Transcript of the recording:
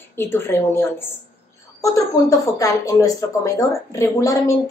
y tus reuniones. Otro punto focal en nuestro comedor regularmente